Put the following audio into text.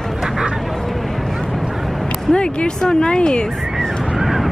Look, you're so nice.